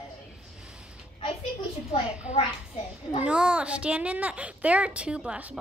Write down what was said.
I think we should play aggressive. No, stand in the. There are two blast balls.